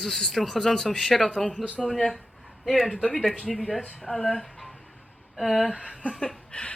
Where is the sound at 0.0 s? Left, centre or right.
Centre.